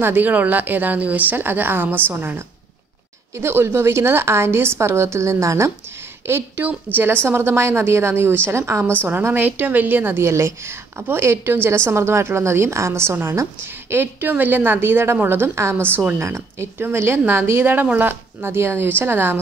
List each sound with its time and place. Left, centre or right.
0.0 s a woman's voice: right
6.2 s a woman's voice: right